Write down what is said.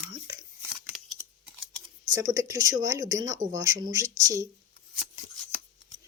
Це буде ключова людина у вашому житті.